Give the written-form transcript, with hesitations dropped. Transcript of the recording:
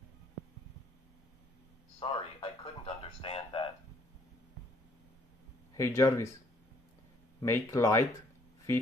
Sorry, I couldn't understand that. Hey Jarvis, make light